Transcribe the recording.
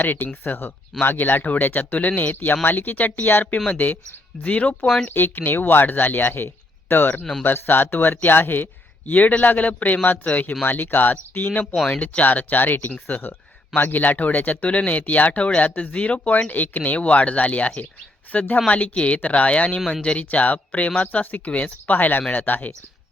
रेटिंगसह. मागील आठवड्याच्या तुलनेत या मालिकेच्या TRPमध्ये 0.1ने वाढ झाली आहे. तर नंबर 7वरती आहे येड लागलं प्रेमाचं ही मालिका 3.4च्या रेटिंगसह. मागील आठवड्याच्या तुलनेत या आठवड्यात 0.1ने वाढ झाली आहे. सध्या मालिकेत राया आणि मंजरीच्या प्रेमाचा सिक्वेन्स पाहायला मिळत आहे.